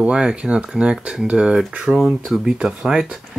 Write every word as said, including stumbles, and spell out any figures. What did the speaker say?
Why I cannot connect the drone to Betaflight?